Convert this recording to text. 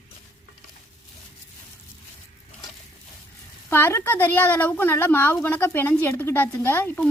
பருக்க தெரியாத அளவுக்கு நல்லா மாவு கணக்கா பிணைஞ்சு எடுத்துக்கிட்டாச்சுங்க. இப்போ